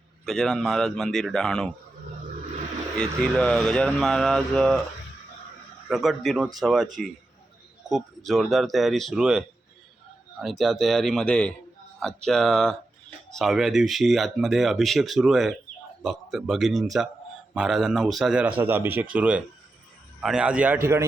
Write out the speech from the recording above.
गजानन महाराज मंदिर डहाणू येथील गजानन महाराज प्रकट दिनोत्सवाची खूप जोरदार तयारी सुरू आहे आणि त्या तयारीमध्ये आजच्या सहाव्या दिवशी आतमध्ये अभिषेक सुरू आहे. भक्त भगिनींचा महाराजांना उसाच्या रसाचा अभिषेक सुरू आहे आणि आज या ठिकाणी.